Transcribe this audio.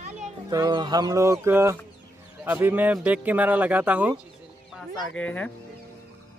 तो हम लोग अभी मैं बैक कैमरा लगाता हूँ, पास आ गए हैं।